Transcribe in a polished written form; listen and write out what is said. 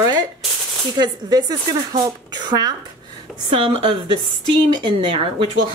It, because this is going to help trap some of the steam in there, which will